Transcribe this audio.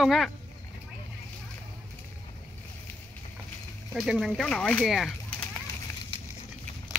Luôn á. Coi chừng thằng cháu nội kìa.